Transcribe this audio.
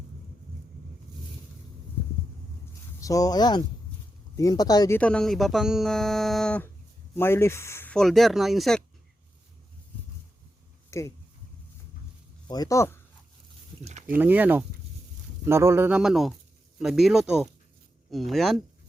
So ayan. Tingin pa tayo dito ng iba pang my leaf folder na insect. Okay. O ito. Tingnan niyo yan oh. Naroll na naman oh. Nabilot oh. Ayan.